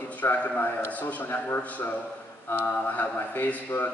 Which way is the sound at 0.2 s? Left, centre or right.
Left.